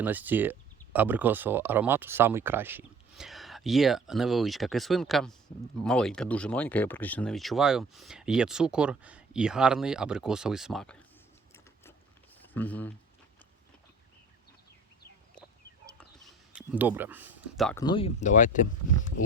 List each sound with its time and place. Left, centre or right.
0.0 s speech: centre
12.5 s speech: centre
16.0 s a sound: centre
17.8 s speech: centre